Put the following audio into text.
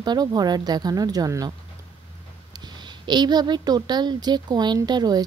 পারো ভরাট দেখানোর জন্য। এইভাবে টোটাল যে কয়েনটা রয়েছে।